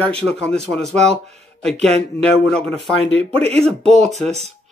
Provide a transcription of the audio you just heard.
Actually look on this one as well. Again, no, we're not going to find it, but it is a Bortus.